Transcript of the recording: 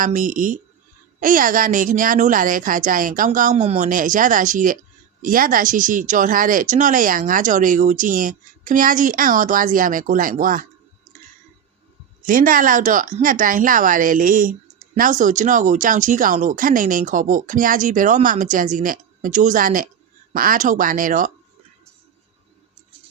မိ၏။အိပ်ရာကနေခမည်းနိုးလာတဲ့အခါကျရင်ကောင်းကောင်းမွန်မွန်နဲ့အရသာရှိရှိကြော်ထားတဲ့ကျွန်တော်လက်ရာငါးကြော်တွေကိုကြည့်ရင်ခမည်းကြီးအံ့ဩသွားစေရမယ်ကိုလိုက်ဘွားလင်းသားလောက်တော့ငှက်တိုင်းလှပါတယ်လေ။နောက်ဆိုကျွန်တော်ကိုကြောင်ချီးကောင်လို့ခက်နေနေခေါ်ဖို့ခမည်းကြီးဘယ်တော့မှမကြံစီနဲ့မကြိုးစားနဲ့မအားထုတ်ပါနဲ့တော့။